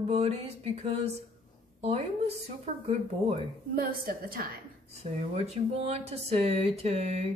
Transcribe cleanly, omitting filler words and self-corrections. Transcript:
Buddies, because I am a super good boy. Most of the time. Say what you want to say, Tay.